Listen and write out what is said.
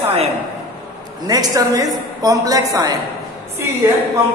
Ion. Next term is complex ion. See here,